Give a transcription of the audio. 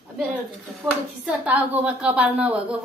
मेरो फोटो खिच्छ टाउकोमा कपाल नभएको।